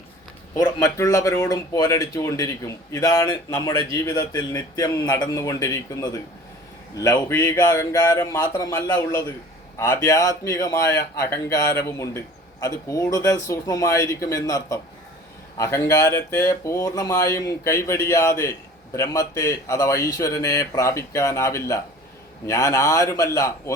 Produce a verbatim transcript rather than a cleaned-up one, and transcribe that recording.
പുറ- മറ്റുള്ളവരോടും പോരടിച്ചുകൊണ്ടിരിക്കും. ഇതാണ് നമ്മുടെ ജീവിതത്തിൽ നിത്യം നടന്നുകൊണ്ടിരിക്കുന്നത്. ലൗകിക അഹങ്കാരം മാത്രമല്ല ഉള്ളത്, ആധ്യാത്മികമായ അഹങ്കാരവുമുണ്ട്. അത് കൂടുതൽ സൂക്ഷ്മമായിരിക്കും എന്നർത്ഥം. അഹങ്കാരത്തെ പൂർണ്ണമായും കൈവെടിയാതെ ബ്രഹ്മത്തെ അഥവാ ഈശ്വരനെ പ്രാപിക്കാനാവില്ല. ഞാൻ ആരുമല്ല.